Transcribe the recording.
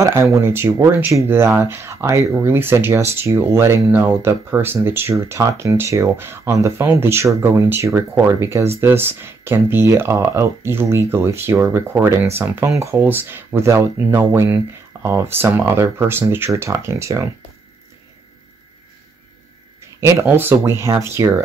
But I wanted to warn you that I really suggest you letting know the person that you're talking to on the phone that you're going to record, because this can be illegal if you're recording some phone calls without knowing of some other person that you're talking to. And also we have here